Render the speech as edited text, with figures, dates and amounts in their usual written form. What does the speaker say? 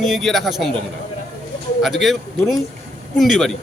নিয়ে গিয়ে রাখা সম্ভব নয়। আজকে ধরুন পুন্ডিবাড়ি।